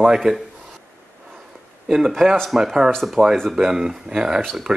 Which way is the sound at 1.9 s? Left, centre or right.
Centre.